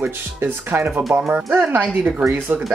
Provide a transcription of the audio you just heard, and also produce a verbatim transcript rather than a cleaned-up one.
which is kind of a bummer. Eh, ninety degrees, look at that.